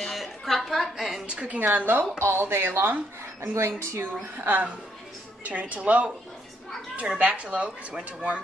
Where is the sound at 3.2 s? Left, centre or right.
Right.